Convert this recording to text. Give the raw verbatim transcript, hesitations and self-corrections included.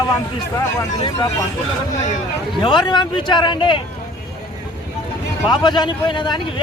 పంపిస్తా పంపిస్తా పంపిస్తా. ఎవరిని పంపించారండి? పాప చనిపోయిన దానికి.